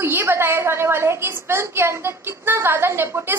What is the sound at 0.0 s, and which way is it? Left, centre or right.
A woman's voice, right.